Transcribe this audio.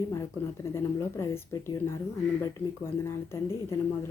మరొక నూతన దినంలో ప్రవేశపెట్టి ఉన్నారు. అందుని బట్టి మీకు వందనాలు తండ్రి. ఈ దినం మొదలు.